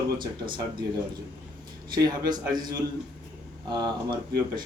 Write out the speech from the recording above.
সর্বোচ্চ একটা ছাড় দিয়ে দেওয়ার জন্য। সেই হাফেজ আজিজুল আমার প্রিয় পেশা।